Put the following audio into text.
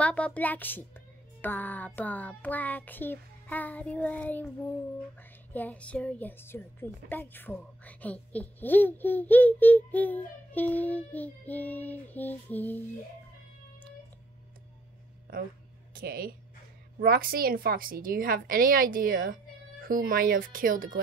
Baba Black Sheep. Baba Black Sheep, have you any wool? Yes, sir, yes, sir, three bags full. Hey, hee, hee, hee, hee, hee, hee, hee, hee, hee, hee. Okay. Roxy and Foxy, do you have any idea who might have killed Glenn?